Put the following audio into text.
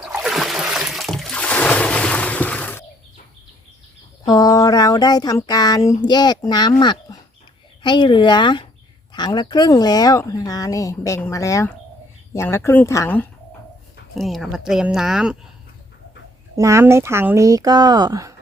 พอเราได้ทำการแยกน้ำหมัก ให้เหลือ ถังละครึ่งแล้วนะคะนี่แบ่งมาแล้ว อย่างละครึ่งถัง นี่เรามาเตรียมน้ำในถังนี้ก็